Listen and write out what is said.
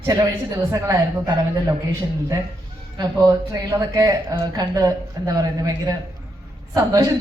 ചെലവഴിച്ച ദിവസങ്ങളായിരുന്നു തലവന്റെ ലൊക്കേഷനിലെ. അപ്പോൾ ട്രെയിലറൊക്കെ കണ്ട് എന്താ പറയുന്നത്, ഭയങ്കര സന്തോഷം.